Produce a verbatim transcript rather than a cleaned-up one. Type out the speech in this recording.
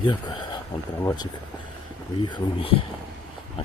Дякую. Вон трамвайчик поїхав мій.